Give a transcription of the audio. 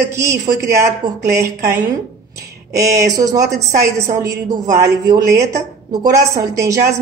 Aqui foi criado por Claire Cain. Suas notas de saída são lírio do vale e violeta. No coração ele tem jasmim.